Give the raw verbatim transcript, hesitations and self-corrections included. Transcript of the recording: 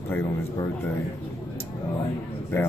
Played on his birthday um, down.